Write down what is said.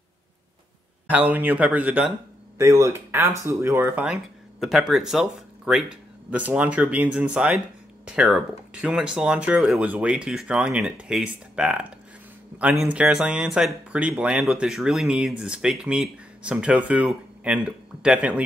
Jalapeño peppers are done. They look absolutely horrifying. The pepper itself, great. The cilantro beans inside, terrible. Too much cilantro, it was way too strong and it tastes bad. Onions, carrots on the inside, pretty bland. What this really needs is fake meat, some tofu, and definitely